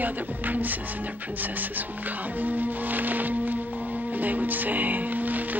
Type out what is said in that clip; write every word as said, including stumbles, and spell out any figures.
Other princes and their princesses would come, and they would say,